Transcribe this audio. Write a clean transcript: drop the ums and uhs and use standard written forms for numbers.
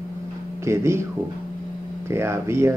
que dijo que había